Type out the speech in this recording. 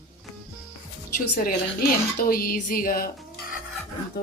చూసారు కదండి, ఎంతో ఈజీగా ఎంతో.